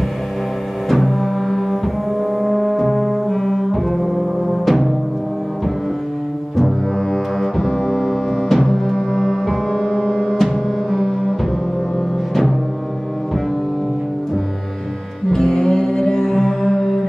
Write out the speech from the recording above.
Get out.